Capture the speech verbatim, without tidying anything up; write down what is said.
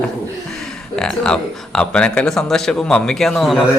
അ- അപ്പനേക്കാളും സന്തോഷം ഇപ്പൊ മമ്മിക്കാന്ന് തോന്നുന്നു.